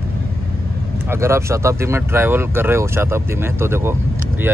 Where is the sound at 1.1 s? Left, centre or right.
Centre.